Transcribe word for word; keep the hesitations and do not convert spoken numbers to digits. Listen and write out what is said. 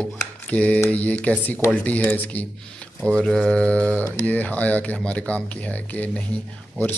कि ये कैसी क्वालिटी है इसकी और ये आया कि हमारे काम की है कि नहीं। और।